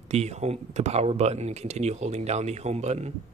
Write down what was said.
the power button and continue holding down the home button.